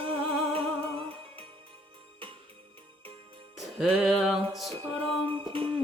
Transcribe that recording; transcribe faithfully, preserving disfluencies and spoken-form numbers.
태양처럼.